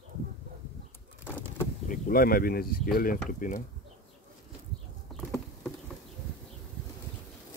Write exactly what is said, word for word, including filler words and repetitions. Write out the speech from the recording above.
Niculai, mai bine zis, că el e în stupină.